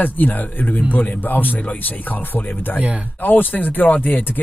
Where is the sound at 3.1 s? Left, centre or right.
Left.